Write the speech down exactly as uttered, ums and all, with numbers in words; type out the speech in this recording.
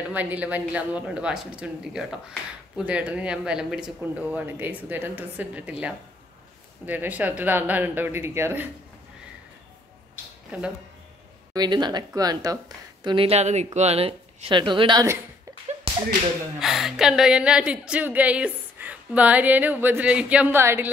മഞ്ഞില്ല മഞ്ഞില്ല എന്ന് പറഞ്ഞുകൊണ്ട് വാശി പിടിച്ചോണ്ടിരിക്കുക കേട്ടോ. പുതിയേട്ടനെ ഞാൻ ബലം പിടിച്ച് കൊണ്ടുപോവാണ് ഗൈസ്. ഉദയേട്ടൻ ഡ്രസ്സ് ഇട്ടിട്ടില്ല, ഉദയേട്ടൻ ഷർട്ട് ഇടാണ്ടാണ് കേട്ടോ ഇവിടെ ഇരിക്കാറ്. കണ്ടോ, വേണ്ടി നടക്കുവാണ് കേട്ടോ, തുണിയില്ലാതെ നിൽക്കുവാണ്, ഷർട്ടൊന്നും ഇടാതെ. കണ്ടോ, എന്നെ അടിച്ചു ഗൈസ്. ഭാര്യേനെ ഉപദ്രവിക്കാൻ പാടില്ല.